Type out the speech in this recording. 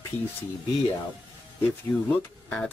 PCB out. If you look at